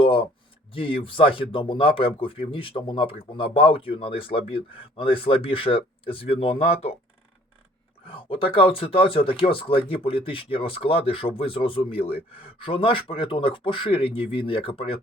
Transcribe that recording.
До дії в західному напрямку, в північному напрямку, на Балтію, на найслабіше звіно НАТО. Отака от ситуація, такі от складні політичні розклади, щоб ви зрозуміли, що наш порятунок в поширенні війни, як і порятунок.